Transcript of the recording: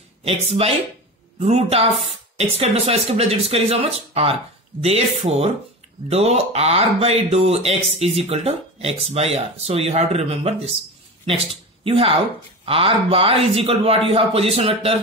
X by root of x square plus y square plus z square is how much? R. Therefore, dou r by dou x is equal to x by r. So you have to remember this. Next, you have r bar is equal to what? You have position vector.